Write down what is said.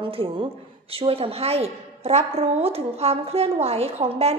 ถึงช่วยทำให้รับรู้ถึงความเคลื่อนไหวของแบรนด์